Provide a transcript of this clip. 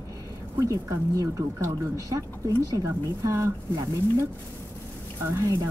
Khu vực còn nhiều trụ cầu đường sắt tuyến Sài Gòn Mỹ Tho là Bến Lức. Ở hai đầu.